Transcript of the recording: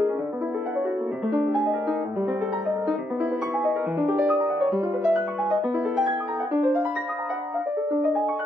(no speech)